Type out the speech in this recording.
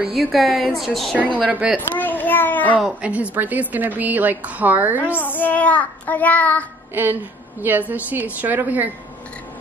For you guys, just sharing a little bit. Oh, and his birthday is gonna be like cars. And yes, let's see, show it over here.